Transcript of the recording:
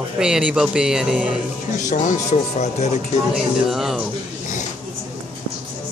Banny Bobani. Two songs so far dedicated I to you. know.